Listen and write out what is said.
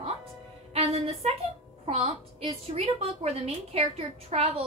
And then the second prompt is to read a book where the main character travels.